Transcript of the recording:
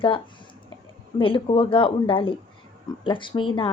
మెలకువగా ఉండాలి. లక్ష్మీ.